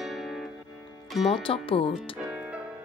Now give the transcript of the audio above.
Motorboat.